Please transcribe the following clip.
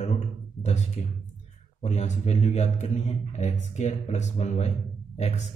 √10 के। और यहाँ से वैल्यू ज्ञात करनी है x square plus 1 by x।